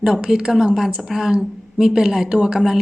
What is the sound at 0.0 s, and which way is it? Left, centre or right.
A woman's voice, centre.